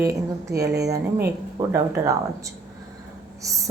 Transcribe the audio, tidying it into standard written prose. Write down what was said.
ఎందుకు తీయలేదని మీకు డౌట్ రావచ్చు.